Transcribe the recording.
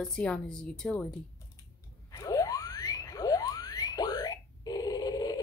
Let's see on his utility.